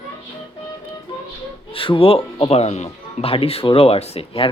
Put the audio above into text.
শুভ অপরাহ্ন। ভাটি সৌরভ আসছে।